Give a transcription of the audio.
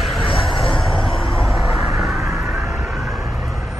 (no speech)